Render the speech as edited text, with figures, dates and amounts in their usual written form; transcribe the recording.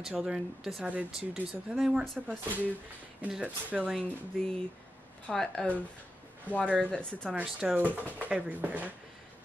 Children decided to do something they weren't supposed to do, ended up spilling the pot of water that sits on our stove everywhere.